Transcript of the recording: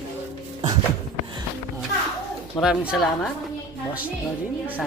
Maraming salamat, Boss Nodin.